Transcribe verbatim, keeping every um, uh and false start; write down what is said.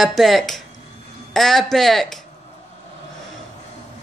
Epic. Epic.